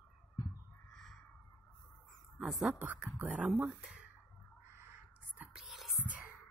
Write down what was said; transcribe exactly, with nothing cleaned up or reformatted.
А запах какой, аромат. Просто прелесть.